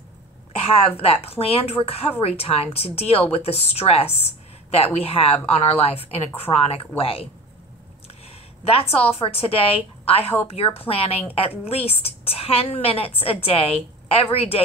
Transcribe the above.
have that planned recovery time to deal with the stress that we have on our life in a chronic way. That's all for today. I hope you're planning at least 10 minutes a day, every day.